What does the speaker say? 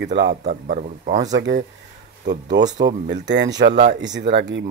इतला आप तक बर वक्त पहुँच सके। तो दोस्तों, मिलते हैं इंशाल्लाह इसी तरह की।